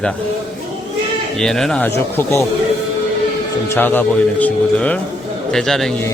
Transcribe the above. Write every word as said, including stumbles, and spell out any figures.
얘는 아주 크고 좀 작아 보이는 친구들. 대자랭이.